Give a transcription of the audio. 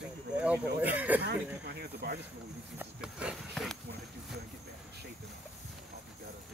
The elbow. I'm trying to keep my hands up, but I just really need to just get back in shape. When I get back in shape, then I'll be better.